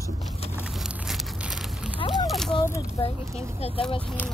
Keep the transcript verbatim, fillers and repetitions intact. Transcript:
I want to go to Burger King because there was.